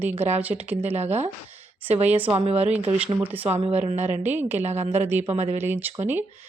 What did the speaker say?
ఇంకా రావి చెట్టు కింద ఇలాగా శివయ్య స్వామివారు ఇంకా విష్ణుమూర్తి స్వామివారు ఉన్నారండి. ఇంక ఇలాగ అందరూ దీపం అది వెలిగించుకొని.